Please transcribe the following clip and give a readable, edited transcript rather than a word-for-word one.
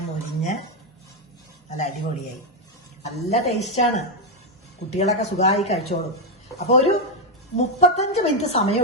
മൊരിഞ്ഞ് നല്ല അടിപൊളിയായി, നല്ല ടേസ്റ്റാണ്. കുട്ടികളൊക്കെ സുഖമായി കഴിച്ചോളും. അപ്പോൾ ഒരു 35 മിനിറ്റ് സമയം.